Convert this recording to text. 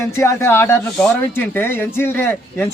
NCLT ఆర్డర్ను గౌరవించింటే.